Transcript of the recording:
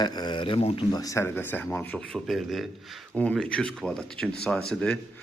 Remontunda səliqə səhmanı çox superdir. Ümumi 200 kvadrat tikinti sahəsidir.